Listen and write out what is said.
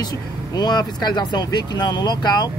Uma fiscalização vem aqui no local.